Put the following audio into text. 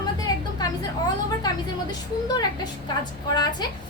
আমাদের একদম কামিজের অল ওভার কামিজের মধ্যে সুন্দর একটা কাজ করা আছে।